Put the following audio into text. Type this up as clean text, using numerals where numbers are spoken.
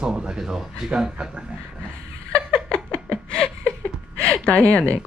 そう思ったけど、時間かかったね。大変やね。